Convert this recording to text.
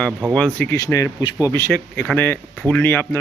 ভগবান শ্রীকৃষ্ণের পুষ্প অভিষেক। এখানে ফুল নিয়ে আপনারা।